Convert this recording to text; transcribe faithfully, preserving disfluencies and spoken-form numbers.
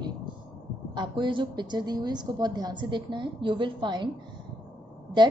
आपको ये जो पिक्चर दी हुई है इसको बहुत ध्यान से देखना है। You will find that.